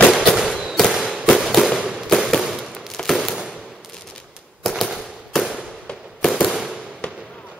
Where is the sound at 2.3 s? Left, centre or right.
Centre.